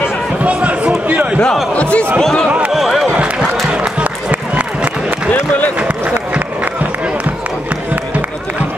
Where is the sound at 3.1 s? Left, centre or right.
Right.